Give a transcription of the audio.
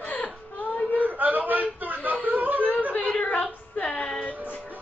Oh, you And I wasn't doing nothing wrong. You made her upset.